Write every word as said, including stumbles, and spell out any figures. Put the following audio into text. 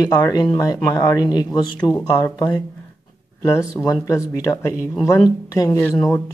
R in, my, my R in equals to R pi plus one plus beta I E. One thing is not.